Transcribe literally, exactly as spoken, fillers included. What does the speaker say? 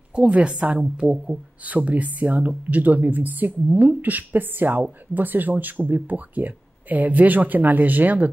Conversar um pouco sobre esse ano de dois mil e vinte e cinco, muito especial, e vocês vão descobrir por quê. É, vejam aqui na legenda.